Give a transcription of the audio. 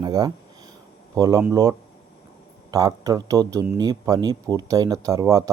అనగా పొలంలో ట్రాక్టర్తో దున్ని పని పూర్తయిన తర్వాత.